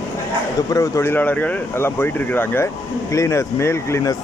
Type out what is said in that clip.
துப்புரவு தொழிலாளர்கள் எல்லாம் போயிட்டு இருக்கிறாங்க. கிளீனர்ஸ், மேல் கிளீனர்ஸ்.